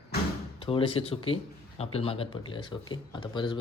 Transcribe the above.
थोडीशी चुकी आपल्याला मागात पडली असं. ओके, आता परत.